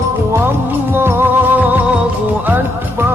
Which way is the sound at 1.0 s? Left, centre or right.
Right.